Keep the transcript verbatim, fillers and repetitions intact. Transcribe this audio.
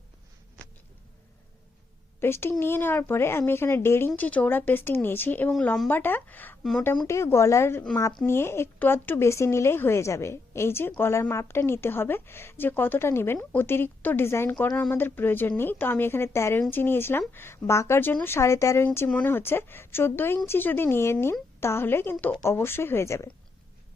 Pasting নিয়ে নেওয়ার পরে আমি এখানে দেড় ইঞ্চি চৌড়া পেস্টিং নিয়েছি এবং লম্বাটা মোটামুটি গলার মাপ নিয়ে একটু আধটু বেশি নিলেই হয়ে যাবে। এই যে গলার মাপটা নিতে হবে যে কতটা নেবেন, অতিরিক্ত ডিজাইন করার আমাদের প্রয়োজন নেই। তো আমি এখানে তেরো ইঞ্চি নিয়েছিলাম, বাঁকার জন্য সাড়ে তেরো ইঞ্চি মনে হচ্ছে, চোদ্দো ইঞ্চি যদি নিয়ে নিন তাহলে কিন্তু অবশ্যই হয়ে যাবে।